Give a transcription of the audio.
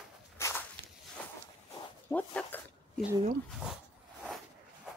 Вот так и живем.